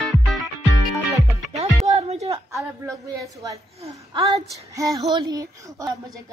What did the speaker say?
Welcome back to our blog. आज है होली और मुझे।